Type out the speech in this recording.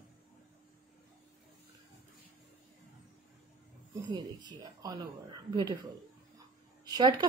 ये देखिए all over beautiful. Shirt का।